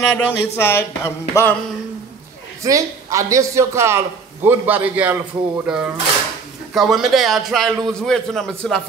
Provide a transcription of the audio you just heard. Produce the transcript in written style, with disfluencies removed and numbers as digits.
Down inside, bam bam. See, and this you call good body girl food. Because when me there I try lose weight and I'm still have.